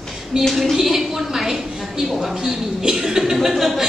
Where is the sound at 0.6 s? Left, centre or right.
Centre.